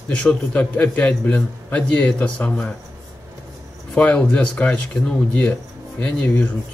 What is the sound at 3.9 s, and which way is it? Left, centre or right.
A man's voice, centre.